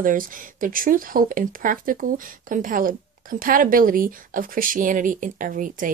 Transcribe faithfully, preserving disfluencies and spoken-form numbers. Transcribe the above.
Others, the truth, hope, and practical compatibility of Christianity in everyday.